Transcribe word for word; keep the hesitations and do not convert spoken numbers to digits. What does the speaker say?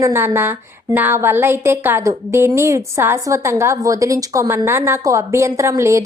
నాన్న, నా వల్ల అయితే కాదు. దీన్ని శాశ్వతంగా వదిలించుకోమన్నా నాకు అభ్యంతరం లేదు.